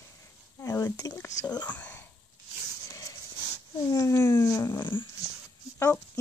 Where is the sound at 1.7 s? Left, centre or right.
Left.